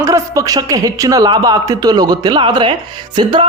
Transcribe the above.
ಕಾಂಗ್ರೆಸ್ ಪಕ್ಷಕ್ಕೆ ಹೆಚ್ಚಿನ ಲಾಭ ಆಗ್ತಿತ್ತು ಎಲ್ಲೋ ಗೊತ್ತಿಲ್ಲ. ಆದರೆ.